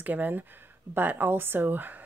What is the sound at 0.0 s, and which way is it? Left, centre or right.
Speech, right.